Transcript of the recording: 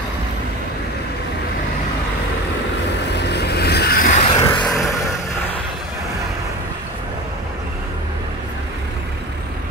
(no speech)